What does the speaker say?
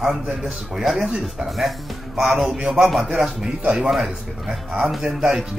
安全ですし、これやりやすいですからね。まあ、海をバンバン照らしてもいいとは言わないですけどね、安全第一で。